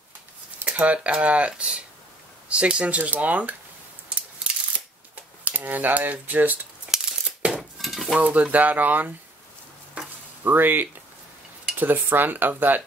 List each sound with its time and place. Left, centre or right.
0.7 s speech: right
4.4 s a sound: right
7.4 s dishes: right
7.8 s cutlery: centre
8.2 s speech: right
10.0 s a sound: right
10.4 s speech: right